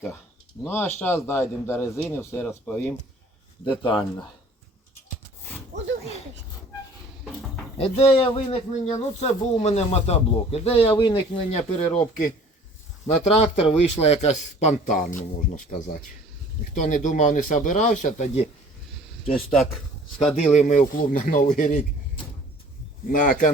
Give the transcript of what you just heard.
Ну а зараз дійдемо до резини, все розповім детально. Ідея виникнення, ну, це був у мене мотоблок. Ідея виникнення переробки на трактор вийшла якась спонтанно, можна сказати. Ніхто не думав, не собирався, тоді щось так сходили ми у клуб на Новий рік на.